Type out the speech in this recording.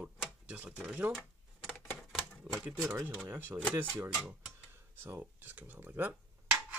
Just like the original. Like it did originally, actually. It is the original. So just comes out like that.